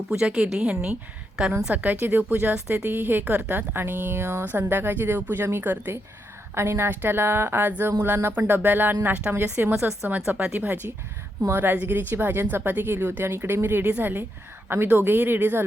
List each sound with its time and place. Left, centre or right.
0.1 s a woman's voice: centre; by 15.6 s right